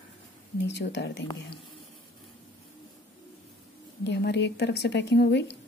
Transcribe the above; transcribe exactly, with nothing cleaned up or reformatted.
नीचे उतार देंगे हम। ये हमारी एक तरफ से पैकिंग हो गई।